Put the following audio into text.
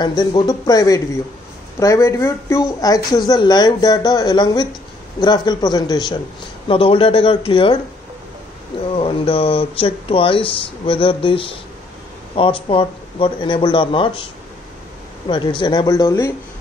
And then go to private view. Private view to access the live data along with graphical presentation. Now the whole data got cleared, and check twice whether this hotspot got enabled or not. Right, it's enabled only.